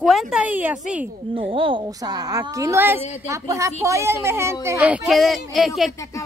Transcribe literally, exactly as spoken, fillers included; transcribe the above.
Cuenta y así. No, o sea, aquí no es. Ah, pues apóyenme, gente. Es que, es que.